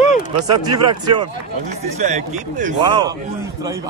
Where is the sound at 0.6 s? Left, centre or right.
Centre.